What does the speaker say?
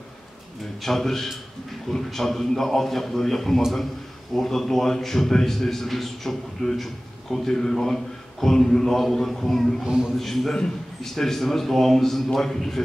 Çadır kurup çadırında altyapıları yapılmadan orada doğa çöpe ister istemez çöp kutu, çöp konteynerleri falan konulmuyor, lavabolar konulmuyor, konulmadığı için de ister istemez doğamızın, doğa kültür.